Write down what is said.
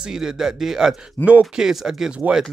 Conceded that they had no case against Whiteley.